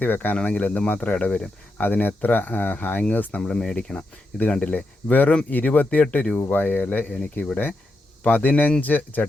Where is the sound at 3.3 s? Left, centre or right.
Centre.